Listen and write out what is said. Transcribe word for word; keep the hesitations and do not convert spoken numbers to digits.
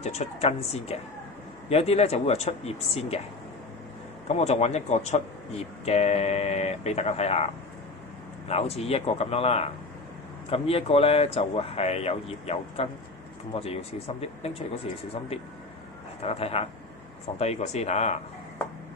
就出根先嘅，有一啲咧就會係出葉先嘅。咁我就揾一個出葉嘅俾大家睇下。嗱，好似呢一個咁樣啦。咁呢一個咧就會係有葉有根，咁我就要小心啲，拎出嚟嗰時要小心啲。大家睇下，放低呢個先嚇。